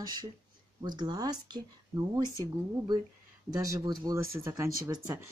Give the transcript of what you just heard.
Наши вот глазки, носик, губы, даже вот волосы заканчиваются.